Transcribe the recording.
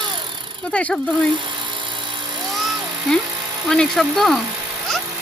কোথায় শব্দ হয়? হ্যাঁ, অনেক শব্দ।